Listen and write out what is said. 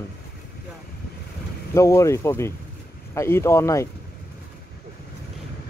Yeah. No worry for me. I eat all night.